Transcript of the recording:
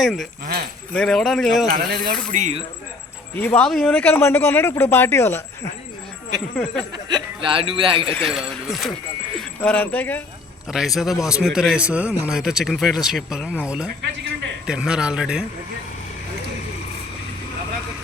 అయింది. నేను ఇవ్వడానికి లేదు అసలు. అనలేదు కాబట్టి ఇప్పుడు ఇయ్యు. ఈ బాబు యూనికార్న్ బండి కొన్నాడు, ఇప్పుడు పార్టీ వాళ్ళ. నువ్వు లాగేస్తావు బాబు నువ్వు. మరి అంతేగా. రైస్ అయితే బాస్మతి రైస్. మనం అయితే chicken fried rice చెప్పారు మా వాళ్ళు, తింటున్నారు ఆల్రెడీ.